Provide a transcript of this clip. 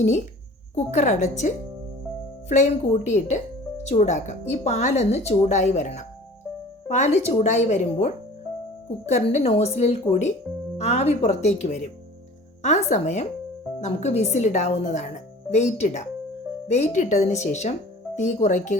ഇനി കുക്കർ അടച്ച് ഫ്ലെയിം കൂട്ടിയിട്ട് ചൂടാക്കാം. ഈ പാലൊന്ന് ചൂടായി വരണം. പാല് ചൂടായി വരുമ്പോൾ കുക്കറിന്റെ നോസിലിൽ കൂടി ആവി പുറത്തേക്ക് വരും. ആ സമയം നമുക്ക് വിസിലിടാവുന്നതാണ്. വെയിറ്റ് ഇടാം. വെയിറ്റ് ഇട്ടതിന് ശേഷം തീ കുറയ്ക്കുക.